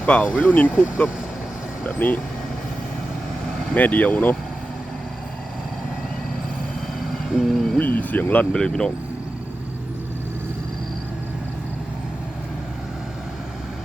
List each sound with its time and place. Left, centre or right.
0.0 s speech: left
3.8 s speech: left
7.0 s hoot: centre
7.8 s speech: left
8.5 s speech: centre